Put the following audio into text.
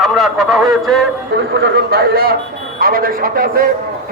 আমরা কথা হয়েছে, পুলিশ প্রশাসন ভাইরা আমাদের সাথে আছে।